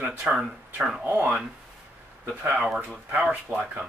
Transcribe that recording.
Going to turn on the power, so the power supply comes.